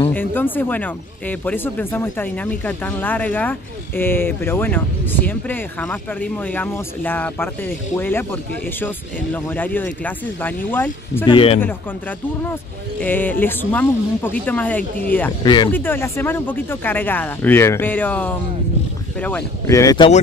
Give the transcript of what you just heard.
Entonces, bueno, por eso pensamos esta dinámica tan larga, pero bueno, siempre, jamás perdimos, digamos, la parte de escuela, porque ellos en los horarios de clases van igual, solamente que los contraturnos les sumamos un poquito más de actividad. Bien. Un poquito de la semana un poquito cargada. Bien. Pero bueno. Bien, está bueno.